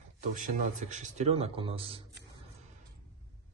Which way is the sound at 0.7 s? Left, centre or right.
Right.